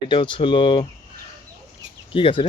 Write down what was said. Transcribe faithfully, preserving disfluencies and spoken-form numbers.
এটা হচ্ছে হলো কি গাছ এটা?